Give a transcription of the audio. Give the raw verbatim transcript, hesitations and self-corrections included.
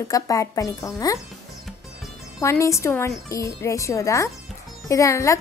Cup add பண்ணிக்கோங்க. One is to one ratio தான். இதை நல்லா.